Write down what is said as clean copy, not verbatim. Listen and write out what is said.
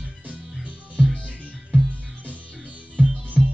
(no speech)